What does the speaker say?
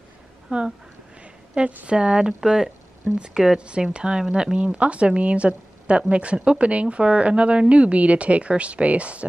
Huh. It's sad, but it's good at the same time, and that also means that that makes an opening for another newbie to take her space.